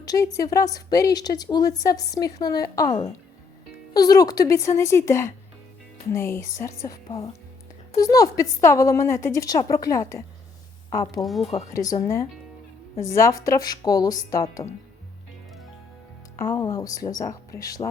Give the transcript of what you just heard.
Вовчиці враз вперіщать у лице всміхненої Алли. З рук тобі це не зійде. В неї й серце впало. Знов підставило мене те дівча прокляте. А по вухах різоне: завтра в школу з татом. Алла у сльозах прийшла.